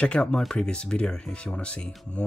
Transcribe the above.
Check out my previous video if you want to see more.